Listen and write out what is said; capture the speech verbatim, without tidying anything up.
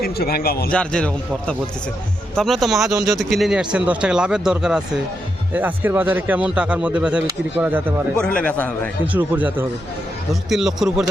তিনশো ভাঙবা বলে। যার যেরকম পর্তা বলতেছে। তো আপনারা তো মহাজন যেহেতু কিনে নিয়ে আসছেন, দশ টাকা লাভের দরকার আছে। এ, আজকের বাজারে কেমন টাকার মধ্যে বেচা বিক্রি করা যেতে পারে? উপর হলে বেচা হবে ভাই। তিনশোর উপর যেতে হবে দর্শক, তিন লক্ষের উপর।